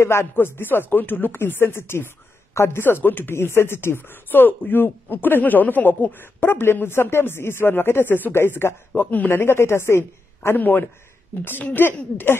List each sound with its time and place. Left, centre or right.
0.0 s speech: left